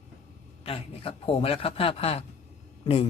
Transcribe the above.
นะครับโผล่มาแล้วครับ5ภาค 1